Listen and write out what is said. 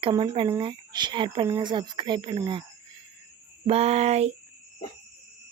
Comment பண்ணுங்கள், share பண்ணுங்கள், subscribe பண்ணுங்கள். பாய்.